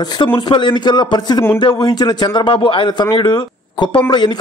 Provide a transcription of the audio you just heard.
ప్రస్తుత మున్సిపల్ ఎన్నికల్లో పరిస్థితి ముందే ఊహించిన చంద్రబాబు, ఆయన తనయుడు కుప్పంలో ఎన్నికల